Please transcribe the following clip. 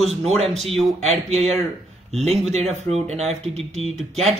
Use NodeMCU, AdPIR, link with Adafruit and IFTTT to get